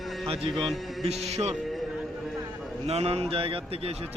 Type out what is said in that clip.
হাজিগণ বিশ্বর নানান জায়গা থেকে এসেছে।